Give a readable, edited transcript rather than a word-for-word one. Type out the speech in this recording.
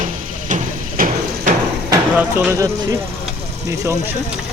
আমরা চলে যাচ্ছি নিচে অংশে।